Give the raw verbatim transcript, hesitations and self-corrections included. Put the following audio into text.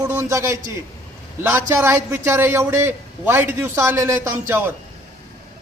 सोडून जगायची. लाचार आहेत बिचारे, एवढे वाईट दिवस आलेले आहेत आमच्यावर.